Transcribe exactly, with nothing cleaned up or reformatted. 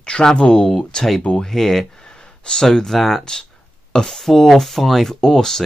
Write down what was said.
travel table here so that a four, five or six.